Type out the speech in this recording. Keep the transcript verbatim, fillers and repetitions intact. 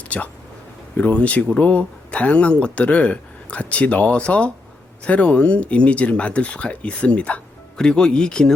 있죠. 이런 식으로 다양한 것들을 같이 넣어서 새로운 이미지를 만들 수가 있습니다. 그리고 이 기능.